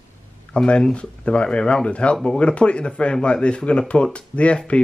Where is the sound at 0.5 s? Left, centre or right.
Centre.